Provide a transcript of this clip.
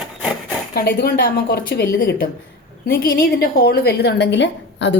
കണ്ട, ഇതുകൊണ്ടാകുമ്പോൾ കുറച്ച് വലുത് കിട്ടും. നിങ്ങൾക്ക് ഇനി ഇതിന്റെ ഹോള് വലുതുണ്ടെങ്കിൽ അത്.